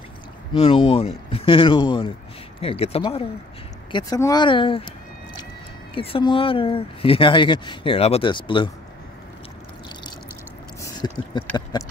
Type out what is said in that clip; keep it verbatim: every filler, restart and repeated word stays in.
I don't want it. I don't want it. Here, get some water. Get some water. Get some water. Yeah, you can. Here, how about this, Blue?